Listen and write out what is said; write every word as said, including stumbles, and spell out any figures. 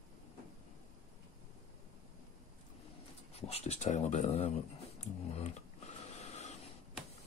Lost his tail a bit there, but never mind.